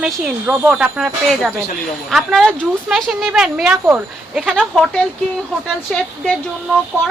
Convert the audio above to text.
Machine, robot আপনারা পেয়ে যাবেন। শক্তিশালী robot। আপনারা জুস মেশিন নেবেন মিয়াকোর, এখানে hotel king, hotel শেফদের জন্য।